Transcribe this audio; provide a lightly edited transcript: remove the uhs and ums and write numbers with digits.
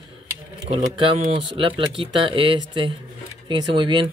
Colocamos la plaquita, fíjense muy bien.